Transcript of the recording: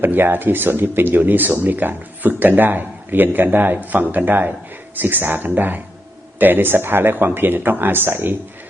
ปัญญาที่ส่วนที่เป็นโยนิโสมในการฝึกกันได้ เรียนกันได้ ฟังกันได้ ศึกษากันได้ แต่ในศรัทธาและความเพียรต้องอาศัย